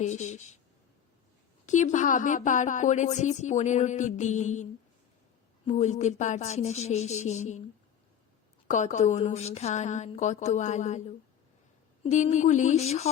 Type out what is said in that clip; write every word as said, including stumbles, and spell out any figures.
শেষ। কিভাবে পার করেছি পনেরোটি দিন, ভুলতে পারছি না সেই সিন। কত অনুষ্ঠান, কত আলো, দিনগুলি।